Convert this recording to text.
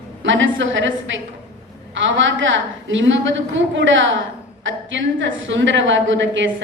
ಮನಸ್ಸು ಹರಿಸ್ಬೇಕು. ಆವಾಗ ನಿಮ್ಮ ಬದುಕು ಕೂಡ ಅತ್ಯಂತ ಸುಂದರವಾಗುವುದಕ್ಕೆ.